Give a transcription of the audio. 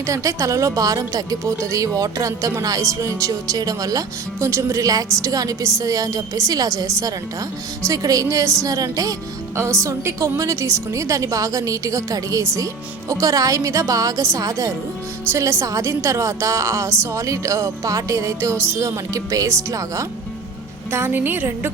ఏంటంటే తలలో భారం తగ్గిపోతుంది, వాటర్ అంతా మన ఐస్లో నుంచి వచ్చేయడం వల్ల కొంచెం రిలాక్స్డ్గా అనిపిస్తుంది అని చెప్పేసి ఇలా చేస్తారంట. సో ఇక్కడ ఏం చేస్తున్నారంటే సొంటి కొమ్ముని తీసుకుని దాన్ని బాగా నీట్గా కడిగేసి ఒక రాయి మీద బాగా సాదారు. సో ఇలా సాదిన తర్వాత ఆ సాలిడ్ పార్ట్ ఏదైతే వస్తుందో మనకి పేస్ట్ లాగా, దానిని రెండు